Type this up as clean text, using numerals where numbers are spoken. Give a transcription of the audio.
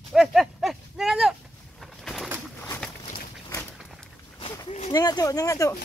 Nyengat, Cuk. Nyengat, Cuk. Nyengat, Cuk.